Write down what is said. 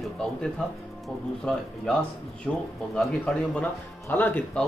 जो ताउते था, और दूसरा यास जो बंगाल की खाड़ी में बना। हालांकि